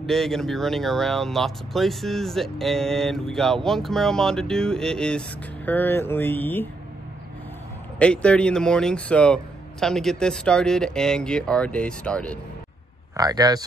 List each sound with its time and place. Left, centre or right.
0.0 s speech: centre
8.0 s speech: centre
13.1 s speech: centre